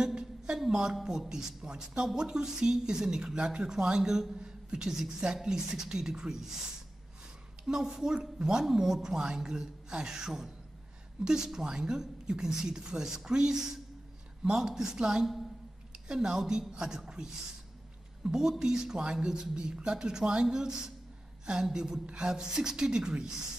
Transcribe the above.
And mark both these points. Now what you see is an equilateral triangle which is exactly 60 degrees. Now fold one more triangle as shown. This triangle, you can see the first crease, mark this line, and now the other crease. Both these triangles will be equilateral triangles and they would have 60 degrees.